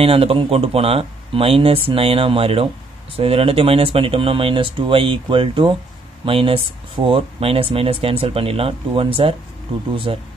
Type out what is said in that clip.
அந்த பக்கம் கொண்டு போனால் மைனஸ் நைனாக மாறிடும். ஸோ இது ரெண்டுத்தையும் மைனஸ் பண்ணிட்டோம்னா minus 2y equal to minus 4. Minus minus cancel பண்ணிடலாம். 2 1 sir, 2 2 sir.